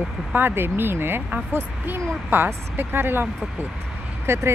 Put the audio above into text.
Ocupa de mine a fost primul pas pe care l-am făcut către.